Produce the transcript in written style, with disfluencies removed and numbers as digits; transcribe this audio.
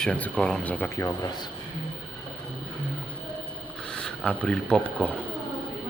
Tysięcy koron za taki obraz. April Popko.